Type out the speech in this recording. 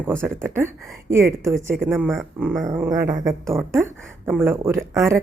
cos എടുത്തിട്ട് ഈ എടുത്ത് വെച്ചേക്കുന്ന മാങ്ങയുടെ അകത്തോട്ട് നമ്മൾ ഒരു അര